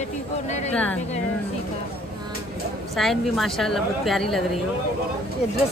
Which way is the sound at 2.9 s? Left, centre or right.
Centre.